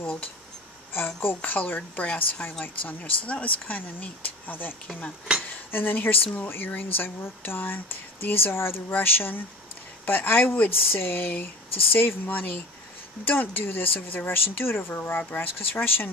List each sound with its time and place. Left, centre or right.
0.9 s speech: left
1.8 s a woman's voice: left
5.5 s dishes: left
5.9 s speech: left
6.5 s speech: left